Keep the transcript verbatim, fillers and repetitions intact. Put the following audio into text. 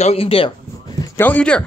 Don't you dare. Don't you dare.